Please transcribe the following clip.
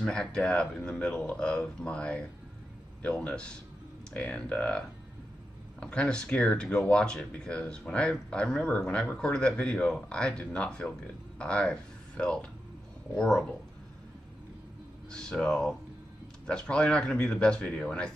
Smack dab in the middle of my illness, and I'm kind of scared to go watch it because when I remember when I recorded that video, I did not feel good. I felt horrible. So that's probably not going to be the best video, and I